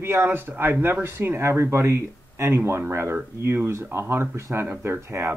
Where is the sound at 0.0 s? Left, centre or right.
Right.